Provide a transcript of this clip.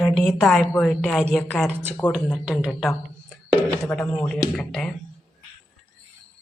Ready താഴെ പോയിട്ട് അരിയൊക്കെ അരച്ച് കൊടുന്നിട്ടുണ്ട് കേട്ടോ. ഇതിവിടെ മൂടി വെക്കട്ടെ.